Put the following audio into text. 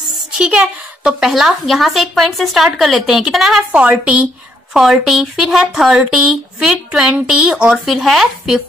ठीक है, तो पहला यहां से एक पॉइंट से स्टार्ट कर लेते हैं। कितना है? 40, 40, फिर है 30, फिर 20 और फिर है 15।